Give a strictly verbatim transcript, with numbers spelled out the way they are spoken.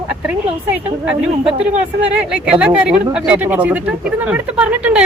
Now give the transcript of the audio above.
അത്രയും ക്ലോസ് ആയിട്ടും അതിന് മുമ്പത്തെ ഒരു മാസം വരെ ലൈക്ക് എല്ലാ കാര്യങ്ങളും അപ്ഡേറ്റ് ഒക്കെ ചെയ്തിട്ട് ഇത് നമ്മുടെ അടുത്ത് പറഞ്ഞിട്ടുണ്ടായിരുന്നു.